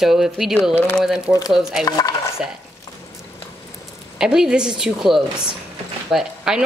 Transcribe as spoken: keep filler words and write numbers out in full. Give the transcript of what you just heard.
So if we do a little more than four cloves, I won't be upset. I believe this is two cloves, but I